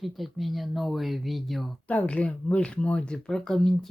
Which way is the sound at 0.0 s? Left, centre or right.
Centre.